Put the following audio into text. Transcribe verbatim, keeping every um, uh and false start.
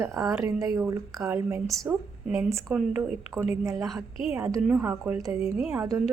ಆರರಿಂದ ಏಳು ಕಾಳು ಮೆಣಸು ನೆನೆಸ್ಕೊಂಡು ಇಟ್ಕೊಂಡಿದ್ನೆಲ್ಲ ಅಕ್ಕಿ, ಅದನ್ನು ಹಾಕ್ಕೊಳ್ತಾ ಇದ್ದೀನಿ. ಅದೊಂದು.